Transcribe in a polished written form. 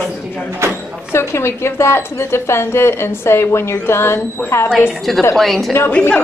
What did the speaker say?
So can we give that to the defendant and say, when you're done, have this? To the plaintiff. No, can we give